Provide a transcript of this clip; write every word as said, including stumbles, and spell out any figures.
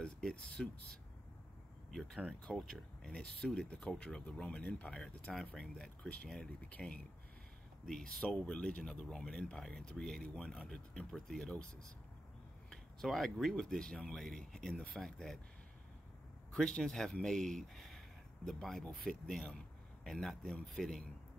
It suits your current culture, and it suited the culture of the Roman Empire at the time frame that Christianity became the sole religion of the Roman Empire in three eighty-one under Emperor Theodosius. So I agree with this young lady in the fact that Christians have made the Bible fit them and not them fitting